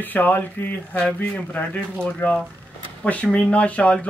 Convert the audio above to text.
शाल की heavy embroidered होगा, पश्मीना शाल।